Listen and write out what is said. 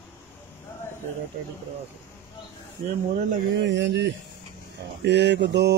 टेढ़ा टेढ़ी क्रॉस। ये मोहरे लगी हुई हैं जी, एक दो।